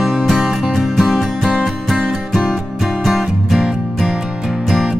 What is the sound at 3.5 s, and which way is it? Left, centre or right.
Music, centre.